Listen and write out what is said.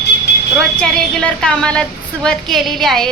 रोजच्या रेग्युलर कामाला सुरुवात केलेली आहे.